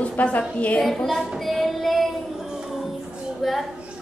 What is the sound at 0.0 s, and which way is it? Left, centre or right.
Speech, left.